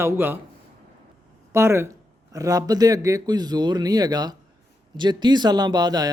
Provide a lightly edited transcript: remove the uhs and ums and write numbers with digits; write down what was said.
آؤ گا، پر رب دے اگے کوئی زور نہیں ہیگا۔ جے 30 سالاں بعد آیا۔